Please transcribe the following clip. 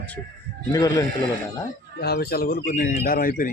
ఎన్ని గొర్రెలు, ఎన్ని పిల్లలు ఉన్నాయా? 50 చాలా గొర్రెలు, కొన్ని బేరం అయిపోయినాయి.